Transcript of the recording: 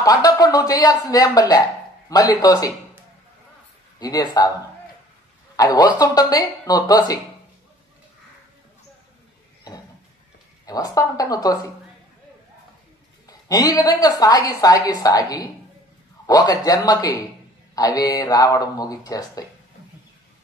పడ్డప్పుడు నువ్వు చేయాల్సింది ఏం బల్లే, మళ్ళీ తోసి. ఇదే సాధన. అది వస్తుంటుంది, నువ్వు తోసి. వస్తా ఉంటే నువ్వు తోసి. ఈ విధంగా సాగి సాగి సాగి ఒక జన్మకి అవే రావడం ముగిచ్చేస్తాయి.